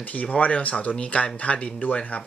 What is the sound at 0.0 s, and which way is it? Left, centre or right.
Speech, left.